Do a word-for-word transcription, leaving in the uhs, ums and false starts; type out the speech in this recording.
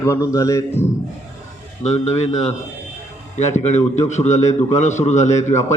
बांधून झालेत, नवीन नवीन या ठिकाणी उद्योग सुरू झाले, दुकानं सुरू झाले आहेत, व्यापारी.